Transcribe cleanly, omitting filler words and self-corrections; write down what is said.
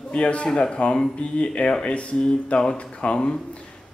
BLC.com, BLAC.com.